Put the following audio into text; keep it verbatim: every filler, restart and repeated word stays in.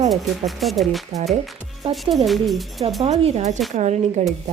ಸರ್ಕಾರಕ್ಕೆ ಪತ್ರ ಬರೆಯುತ್ತಾರೆ. ಪತ್ರದಲ್ಲಿ ಪ್ರಭಾವಿ ರಾಜಕಾರಣಿಗಳಿದ್ದ.